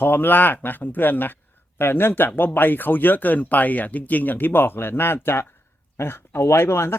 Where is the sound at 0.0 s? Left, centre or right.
Left.